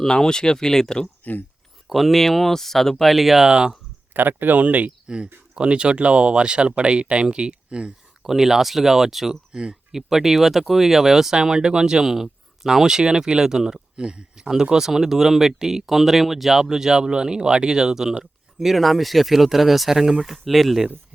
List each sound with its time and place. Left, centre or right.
0.0 s speech: centre
1.0 s speech: left
1.9 s speech: centre
3.4 s speech: centre
4.1 s speech: right
5.0 s speech: centre
8.2 s speech: centre